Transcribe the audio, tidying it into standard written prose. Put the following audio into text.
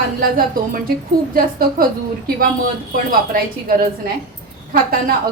मानला जातो, म्हणजे खूप जास्त खजूर किंवा मध पण वापरायची गरज नाही. खाताना.